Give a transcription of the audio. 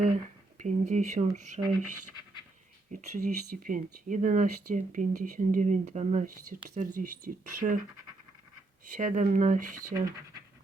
56 i 35, 11, 59, 12, 43, 17.